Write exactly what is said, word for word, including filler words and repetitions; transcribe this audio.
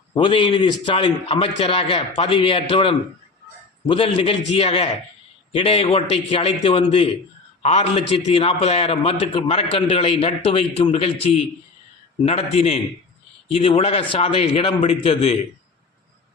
உதயநிதி ஸ்டாலின் அமைச்சராக பதவியேற்றவுடன் முதல் நிகழ்ச்சியாக இடையகோட்டைக்கு அழைத்து வந்து ஆறு லட்சத்தி நாற்பதாயிரம் மரக்கு மரக்கன்றுகளை நட்டு வைக்கும் நிகழ்ச்சி நடத்தினேன். இது உலக சாதனையில் இடம் பிடித்தது.